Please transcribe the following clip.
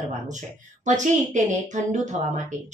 કરવાનું છે. પછી તેને ઠંડુ થવા માટે.